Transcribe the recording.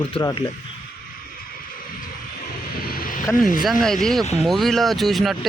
గుర్తు రావట్లే. కానీ నిజంగా ఇది ఒక మూవీలో చూసినట్టే.